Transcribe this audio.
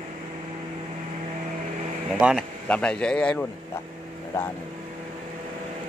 Này ngon này, làm này dễ ấy luôn này. Đà này.